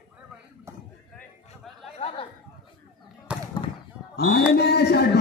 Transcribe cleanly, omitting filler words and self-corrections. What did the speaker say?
அருமையான ஷாட்.